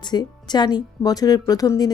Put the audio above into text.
জানি বছরের প্রথম দিনে।